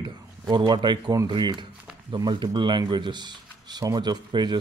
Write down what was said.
Or what I can't read, the multiple languages, so much of pages.